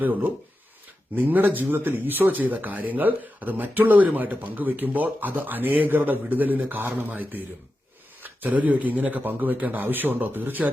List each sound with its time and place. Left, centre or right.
0.0 s speech: right